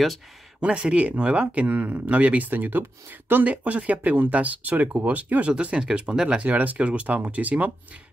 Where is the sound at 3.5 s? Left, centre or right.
Right.